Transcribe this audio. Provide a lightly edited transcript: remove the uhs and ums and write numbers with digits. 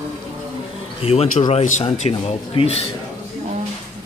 You want to write something about peace?